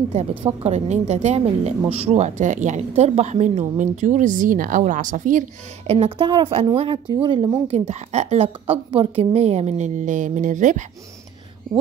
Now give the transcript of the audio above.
انت بتفكر ان انت تعمل مشروع يعني تربح منه من طيور الزينة أو العصافير، انك تعرف أنواع الطيور اللي ممكن تحقق لك أكبر كمية من الربح.